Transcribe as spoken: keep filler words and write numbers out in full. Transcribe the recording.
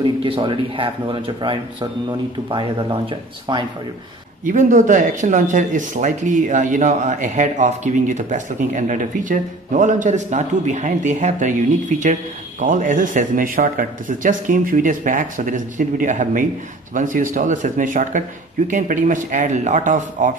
In case you already have Nova Launcher Prime, so no need to buy the launcher, it's fine for you. Even though the Action Launcher is slightly uh, you know uh, ahead of giving you the best looking Android feature, Nova Launcher is not too behind. They have their unique feature called as a Sesame Shortcut. This is just came few days back, so there is a detailed video I have made. So once you install the Sesame Shortcut, you can pretty much add a lot of options.